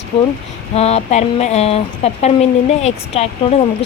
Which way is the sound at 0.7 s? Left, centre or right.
Left.